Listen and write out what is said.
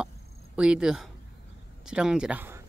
오이도 주렁주렁.